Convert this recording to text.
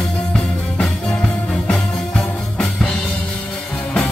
(no speech)